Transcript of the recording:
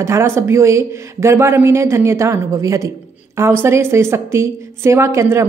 ધારાસભ્યોએ ગરબા રમીને ધન્યતા અનુભવી હતી. આ અવસરે શ્રી શક્તિ સેવા કેન્દ્ર.